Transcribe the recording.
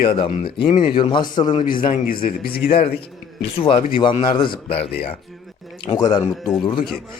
Adamdı. Yemin ediyorum hastalığını bizden gizledi. Biz giderdik. Yusuf abi divanlarda zıplardı ya. O kadar mutlu olurdu ki.